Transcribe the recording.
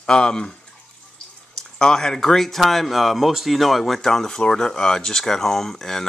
I had a great time. Most of you know I went down to Florida. Just got home, and